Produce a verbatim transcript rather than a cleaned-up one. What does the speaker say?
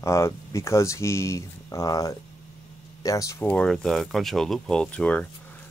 Uh, because he uh, asked for the Gunshow Loophole tour.